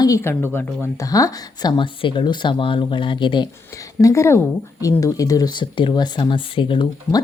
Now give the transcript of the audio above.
ಕಂಡುಬರುವಂತಹ ಸಮಸ್ಯೆಗಳು, ಸವಾಲುಗಳಾಗಿದೆ. ನಗರವು ಇಂದು ಎದುರಿಸುತ್ತಿರುವ ಸಮಸ್ಯೆಗಳು.